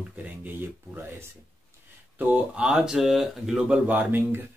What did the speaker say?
करेंगे ये पूरा ऐसे। तो आज ग्लोबल वार्मिंग।